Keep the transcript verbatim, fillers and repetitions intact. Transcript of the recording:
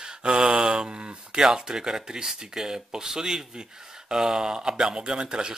Um, che altre caratteristiche posso dirvi? Uh, abbiamo ovviamente la